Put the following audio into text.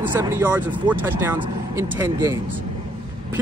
70 yards and 4 touchdowns in 10 games.